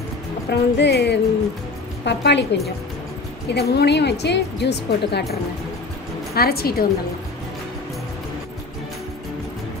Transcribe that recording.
அப்புறம் வந்து பப்பாளி கொஞ்சம். இதை மூணையும் வச்சு ஜூஸ் போட்டு காட்டுறேங்க. அரைச்சிக்கிட்டு வந்துடலாம்.